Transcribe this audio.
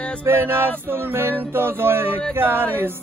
Penas, turmentos e carestia.